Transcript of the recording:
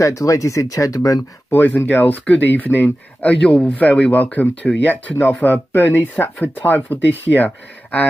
Ladies and gentlemen, boys and girls, good evening. You're very welcome to yet another Bernie Satford time for this year.